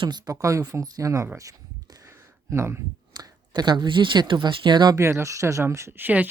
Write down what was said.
Spokoju funkcjonować. No. Tak jak widzicie, tu właśnie robię, rozszerzam sieć.